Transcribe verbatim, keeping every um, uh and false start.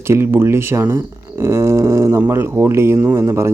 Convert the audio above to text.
Still ബുള്ളിഷാണ്, നമ്മൾ hold ചെയ്യുന്നു എന്ന് പറഞ്ഞു.